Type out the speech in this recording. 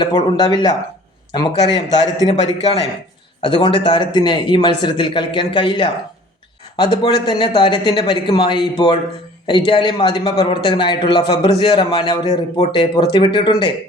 ചിലപ്പോൾ ഉണ്ടാവില്ല. നമുക്കറിയാം താരത്തിന് പരിക്കാണ്. അതുകൊണ്ട് താരത്തിന് ഈ മത്സരത്തിൽ കളിക്കാൻ കഴിയില്ല. അതുപോലെ തന്നെ താരത്തിന്റെ പരിക്കുമായി ഇപ്പോൾ ഇറ്റാലിയൻ മാധ്യമ പ്രവർത്തകനായിട്ടുള്ള ഫബ്രിസിയോ റൊമാനോ ഒരു റിപ്പോർട്ട് പുറത്തുവിട്ടിട്ടുണ്ട്.